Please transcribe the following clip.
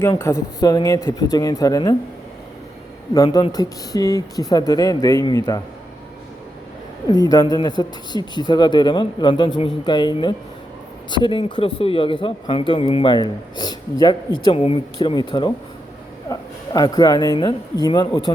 환경 가속성의 대표적인 사례는 런던 택시 기사들의 뇌입니다. 이 런던에서 택시 기사가 되려면 런던 중심가에 있는 채링 크로스 역에서 반경 6마일, 약 2.5km로 그 안에 있는 2만 5천